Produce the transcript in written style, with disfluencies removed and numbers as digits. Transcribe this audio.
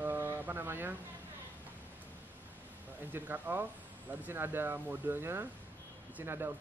Apa namanya? Engine cut off. Lalu di sini ada modenya. Di sini ada.